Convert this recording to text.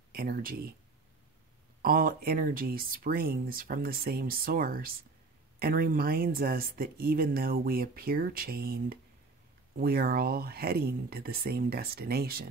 Energy. All energy springs from the same source and reminds us that even though we appear chained, we are all heading to the same destination.